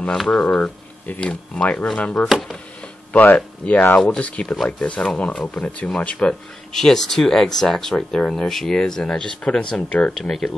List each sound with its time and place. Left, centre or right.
0.1 s speech: centre
0.4 s speech: left
6.7 s speech: centre